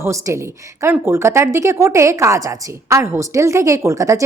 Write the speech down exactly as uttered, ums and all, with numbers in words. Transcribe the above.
হোস্টেলে, কারণ কলকাতার দিকে কোর্টে কাজ আছে, আর হোস্টেল থেকে কলকাতা।